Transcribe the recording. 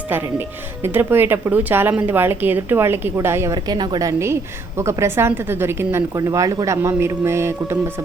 ఇస్తారండి. నిద్రపోయేటప్పుడు చాలామంది వాళ్ళకి, ఎదుటి వాళ్ళకి కూడా ఎవరికైనా కూడా అండి ఒక ప్రశాంతత దొరికిందనుకోండి, వాళ్ళు కూడా అమ్మ మీరు మీ కుటుంబ